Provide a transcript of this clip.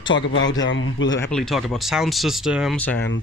We'll happily talk about sound systems and